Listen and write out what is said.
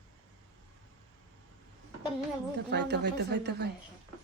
Там не Давай, давай, давай, давай.